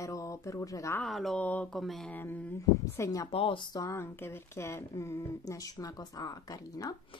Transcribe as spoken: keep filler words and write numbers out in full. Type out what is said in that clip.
Per un regalo, come mm, segnaposto anche, perché mm, ne esce una cosa carina.